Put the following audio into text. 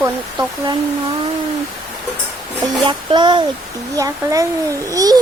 ฝนตกแล้วนะ เปียกเลย เปียกเลย